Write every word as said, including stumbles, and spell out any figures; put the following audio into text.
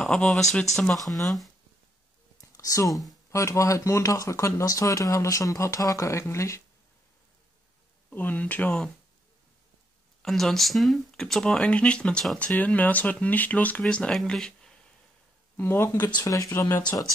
Aber was willst du machen, ne? So, heute war halt Montag, wir konnten erst heute, wir haben das schon ein paar Tage eigentlich. Und ja. Ansonsten gibt's aber eigentlich nichts mehr zu erzählen. Mehr ist heute nicht los gewesen eigentlich. Morgen gibt's vielleicht wieder mehr zu erzählen.